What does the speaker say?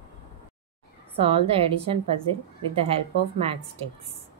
Solve the addition puzzle with the help of matchsticks.